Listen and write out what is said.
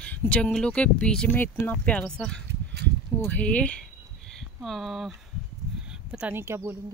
जंगलों के बीच में इतना प्यारा सा वो है ये, पता नहीं क्या बोलूँगी।